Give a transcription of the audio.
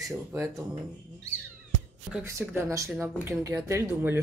Поэтому, как всегда, нашли на букинге отель, думали,